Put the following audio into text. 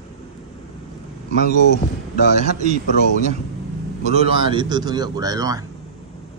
Mango đời HI Pro nhá. Một đôi loa đến từ thương hiệu của Đài Loan.